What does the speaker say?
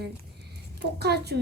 포카.